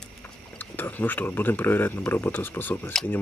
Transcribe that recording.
Так, ну что ж, будем проверять на работоспособность.